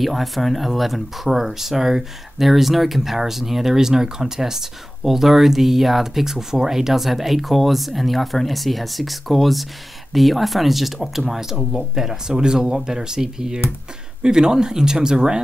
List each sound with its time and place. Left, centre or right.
0.0 s speech: centre